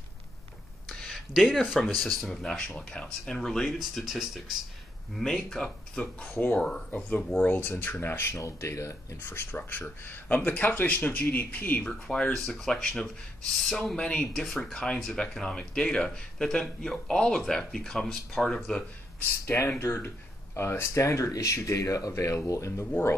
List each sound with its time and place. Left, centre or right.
0.8 s a sound: centre
1.4 s speech: centre
2.4 s speech: centre
6.0 s speech: left
6.6 s speech: centre
7.0 s speech: left
8.4 s speech: left
9.2 s speech: left
11.8 s speech: centre
13.9 s speech: centre
14.2 s speech: centre
15.0 s speech: centre
19.1 s speech: left